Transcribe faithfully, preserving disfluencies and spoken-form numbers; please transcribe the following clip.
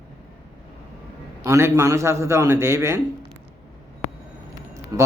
অনেক মানুষ আছে তো অনেক দেখবেন।